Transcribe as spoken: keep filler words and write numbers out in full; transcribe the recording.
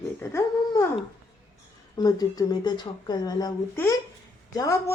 মেয়েটা না মাম্মা, আমার দুটো মেয়েটা সকালবেলা উঠে জামা।